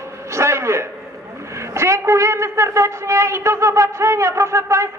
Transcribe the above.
W Sejmie. Dziękujemy serdecznie i do zobaczenia, proszę Państwa.